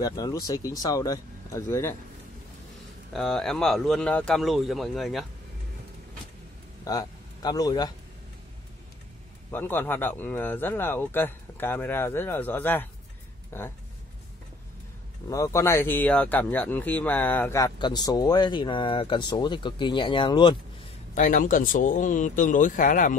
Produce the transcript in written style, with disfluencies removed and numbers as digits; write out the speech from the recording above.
Biệt là nút sấy kính sau đây, ở dưới này. Em mở luôn cam lùi cho mọi người nhé. Đấy, cam lùi đây. Vẫn còn hoạt động rất là ok, camera rất là rõ ràng. Đấy. Con này thì cảm nhận khi mà gạt cần số ấy thì là cần số thì cực kỳ nhẹ nhàng luôn. Tay nắm cần số tương đối khá là.